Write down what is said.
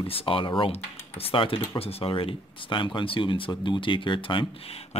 This all around. I've started the process already. It's time consuming, so do take your time.